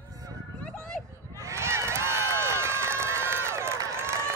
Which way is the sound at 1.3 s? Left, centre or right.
Right.